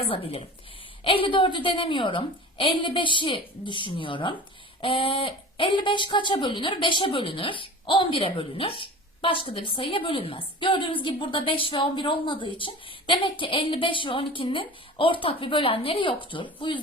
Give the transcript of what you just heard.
Yazabilirim. 54'ü denemiyorum. 55'i düşünüyorum. 55 kaça bölünür? 5'e bölünür. 11'e bölünür. Başka da bir sayıya bölünmez. Gördüğünüz gibi burada 5 ve 11 olmadığı için demek ki 55 ve 12'nin ortak bir bölenleri yoktur. Bu yüzden